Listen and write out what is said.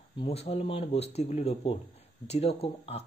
মুসলমান বস্তিগুলির ওপর যেরকম।